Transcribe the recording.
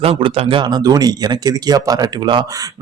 தான் கொடுத்தாங்க. ஆனா தோனி எனக்கு எதுக்கியா பாராட்டு விழா,